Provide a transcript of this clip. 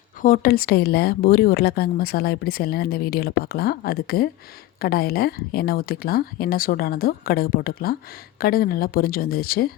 Hotel ஸ்டைலில் பூரி உருளைக்கிழங்கு மசாலா எப்படி செய்யலாம்னு இந்த வீடியோவில் பார்க்கலாம். அதுக்கு கடாயில் எண்ணெய் ஊற்றிக்கலாம். எண்ணெய் சூடானதும் கடுகு போட்டுக்கலாம். கடுகு நல்லா பொரிஞ்சு வந்துருச்சு.